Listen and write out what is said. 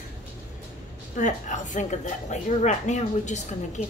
But I'll think of that later. Right now, we're just going to get